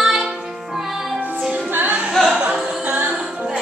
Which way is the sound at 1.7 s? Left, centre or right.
Right.